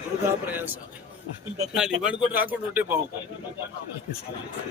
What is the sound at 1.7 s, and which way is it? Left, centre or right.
A man's voice, centre.